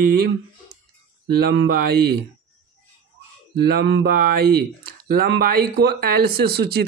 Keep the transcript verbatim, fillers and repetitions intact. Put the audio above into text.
लंबाई लंबाई लंबाई को एल से सूचित।